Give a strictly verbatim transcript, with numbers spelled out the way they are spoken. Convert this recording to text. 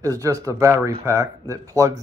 is just a battery pack that plugs